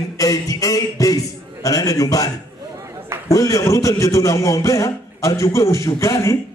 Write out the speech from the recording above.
88 days anaenda nyumbani. William Ruto ndiye tunamwombea achukue ushukani.